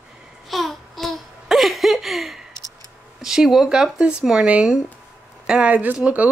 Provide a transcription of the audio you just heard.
She woke up this morning and I just look